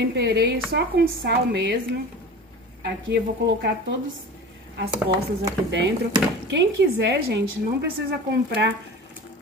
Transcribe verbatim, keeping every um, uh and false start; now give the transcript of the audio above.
Temperei só com sal mesmo. Aqui eu vou colocar todas as postas aqui dentro. Quem quiser, gente, não precisa comprar.